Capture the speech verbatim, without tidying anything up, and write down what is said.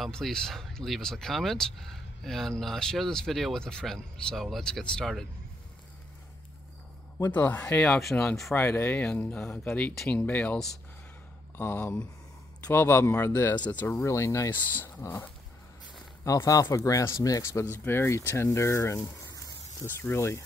Um, please leave us a comment and uh, share this video with a friend. So let's get started. Went to the hay auction on Friday and uh, got eighteen bales. Um, twelve of them are this. It's a really nice uh, alfalfa grass mix, but it's very tender and just really